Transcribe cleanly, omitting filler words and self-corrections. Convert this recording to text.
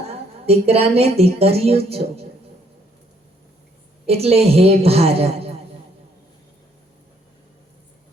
દીકરાને દીકરીઓ છો. એટલે હે ભારત.